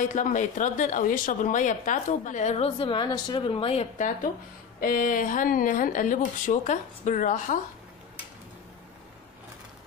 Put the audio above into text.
لما يتردد أو يشرب المية بتاعته. الرز معانا شرب المية بتاعته. هنقلبه بشوكة بالراحة.